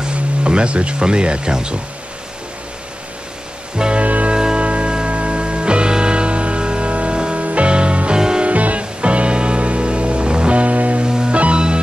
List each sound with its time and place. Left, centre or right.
0.0 s speech: right
3.7 s music: centre
4.0 s music: right
4.3 s music: right
8.2 s music: centre
8.5 s music: right
11.1 s music: centre